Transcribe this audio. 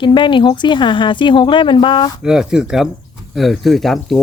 กินแบ่งนี่645 546เลยแม่นบ่ เออซื้อกลับเออซื้อสามตัว